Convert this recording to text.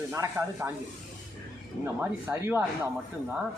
நடக்காது, காஞ்சிடும். இந்த மாதிரி சரிவாக இருந்தால் மட்டும்தான்.